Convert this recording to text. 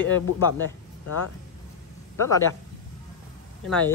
Bụi bẩm này. Đó. Rất là đẹp. Cái này.